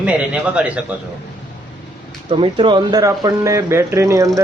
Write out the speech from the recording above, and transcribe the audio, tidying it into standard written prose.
ધીમે રહીને વગાડી શકો છો. તો મિત્રો, અંદર આપણને બેટરીની અંદર.